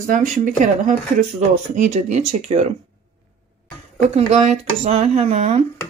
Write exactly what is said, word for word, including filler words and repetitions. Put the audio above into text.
Şimdi bir kere daha pürüzsüz olsun iyice diye çekiyorum. Bakın gayet güzel hemen.